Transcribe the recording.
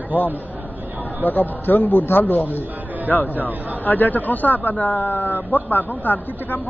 ພ້ອມ ແລ້ວກໍເຖິງບຸນທາດຫຼວງອີກ. ເຈົ້າ ເຈົ້າ ຢາກຈະຂໍຊາບບົດບາດຂອງທ່ານ ກິດຈະກຳຂ